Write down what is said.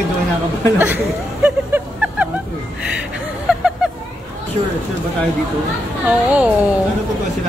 Medyo kinakabahan ako eh. Sure ba tayo dito? Oo. Ano totoo sila?